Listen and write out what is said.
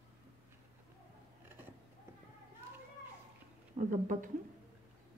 اظبطهم.